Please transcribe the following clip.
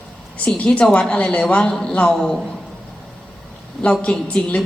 สิ่งที่จะวัดอะไรเลยว่าเราเก่งจริงหรือ